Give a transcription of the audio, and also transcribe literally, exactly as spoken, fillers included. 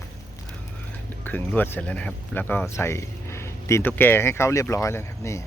ขึงลวดเสร็จแล้วนะครับ แล้วก็ใส่ ตีนตุ๊กแกให้เขาเรียบร้อยแล้วนะครับนี่